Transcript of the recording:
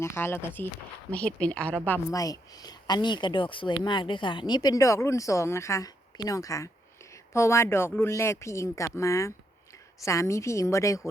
นะคะ แล้วก็สิมาเฮ็ดเป็นอัลบั้มไว้ อันนี้ก็ดอกสวยมากด้วยค่ะ นี่เป็นดอกรุ่นสองนะคะ พี่น้องค่ะ เพราะว่าดอกรุ่นแรกพี่อิงกลับมา สามีพี่อิงบ่ได้ขน